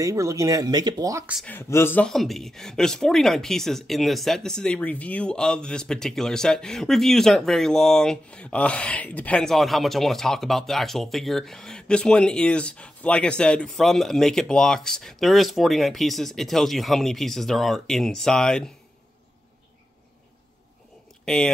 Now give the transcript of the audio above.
Today we're looking at Mega Bloks, the Zombie. There's 49 pieces in this set. This is a review of this particular set. Reviews aren't very long. It depends on how much I want to talk about the actual figure. This one is, like I said, from Mega Bloks. There is 49 pieces. It tells you how many pieces there are inside. And